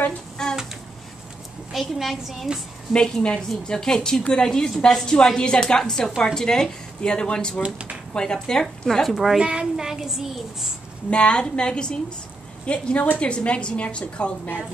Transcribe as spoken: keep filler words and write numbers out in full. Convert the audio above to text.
Um, making magazines. Making magazines. Okay, two good ideas. The best two ideas I've gotten so far today. The other ones weren't quite up there. Yep. Not too bright. Mad magazines. Mad magazines? Yeah, you know what? There's a magazine actually called Mad.